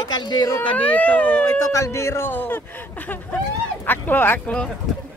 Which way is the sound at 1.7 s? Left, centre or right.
Left.